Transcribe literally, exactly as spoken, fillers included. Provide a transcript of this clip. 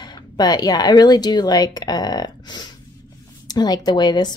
But yeah, I really do like, uh, I like the way this